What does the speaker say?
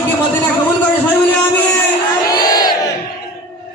Medina কবুল করে সবাই বলি আমিন।